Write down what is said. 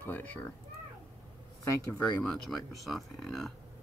Pleasure. Thank you very much, Microsoft Anna.